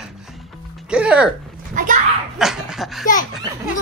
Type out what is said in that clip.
Get her. I got her.